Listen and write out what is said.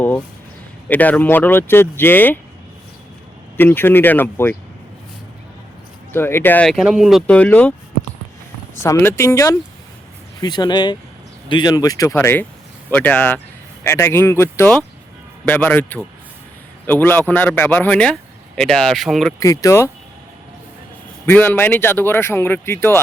এটার মডেল হচ্ছে J399। তো এটা এখানে মূলত হইলো সামনে তিনজন, পিছনে দুইজন বসতে পারে। ওটা অ্যাটাকিং করতো, ব্যবহার হইতো। এগুলো এখন আর ব্যবহার হয় না। এটা সংরক্ষিত, বিমান বাহিনী জাদুঘরে সংরক্ষিত।